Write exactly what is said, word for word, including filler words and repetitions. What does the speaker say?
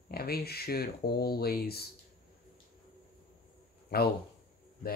Yeah, we should always... Oh,